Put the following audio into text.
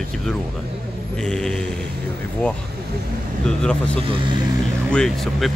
L'équipe de Lourdes et voir de la façon dont ils jouaient, ils se préparaient.